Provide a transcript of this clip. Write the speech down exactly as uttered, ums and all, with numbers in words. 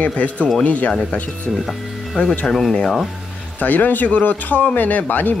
베스트 one이지 않을까 싶습니다. 아이고, 잘 먹네요. 자, 이런 식으로 처음에는 많이